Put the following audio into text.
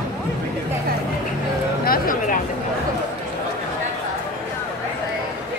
No, sono grande.